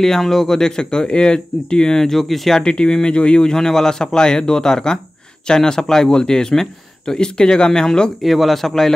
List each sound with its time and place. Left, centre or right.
0.0 s speech: centre
2.6 s speech: left
8.2 s speech: centre